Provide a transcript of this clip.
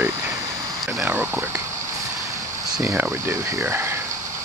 And now real quick, see how we do here.